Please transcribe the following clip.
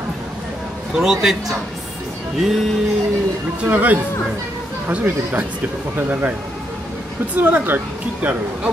トロテッちゃんです。めっちゃ長いですね。初めて見たんですけど、こんな長いの。普通はなんか切ってある。あ、